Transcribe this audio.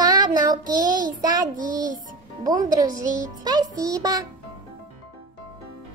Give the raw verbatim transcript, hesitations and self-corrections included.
Ладно, окей, садись. Будем дружить. Спасибо.